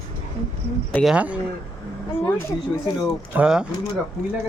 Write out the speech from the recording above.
হ্যাঁ। হ্যাঁ।